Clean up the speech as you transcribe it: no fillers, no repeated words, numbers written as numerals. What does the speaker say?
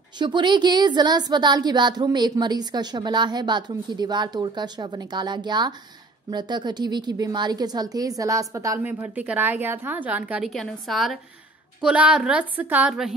शिवपुरी के जिला अस्पताल के बाथरूम में एक मरीज का शव मिला है। बाथरूम की दीवार तोड़कर शव निकाला गया। मृतक टीबी की बीमारी के चलते जिला अस्पताल में भर्ती कराया गया था। जानकारी के अनुसार कोलारस का रहने